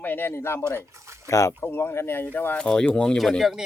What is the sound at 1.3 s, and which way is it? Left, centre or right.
Speech, left.